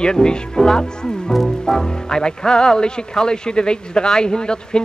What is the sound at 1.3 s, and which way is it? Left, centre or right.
Speech, centre.